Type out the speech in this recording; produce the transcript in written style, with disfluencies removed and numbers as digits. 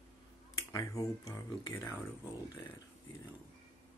I hope I will get out of all that.